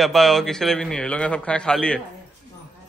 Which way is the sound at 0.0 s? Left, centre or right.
Centre.